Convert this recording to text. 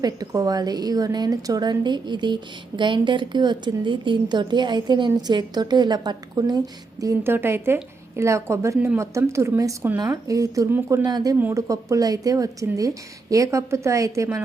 పెట్టుకోవాలి. ఇగో నేను చూడండి, ఇది గ్రైండర్కి వచ్చింది. దీంతో అయితే నేను చేతితోటి ఇలా పట్టుకుని దీంతో అయితే ఇలా కొబ్బరిని మొత్తం తురిమేసుకున్నా. ఈ తురుముకున్నది 3 కప్పులు అయితే వచ్చింది. ఏ కప్పుతో అయితే మనం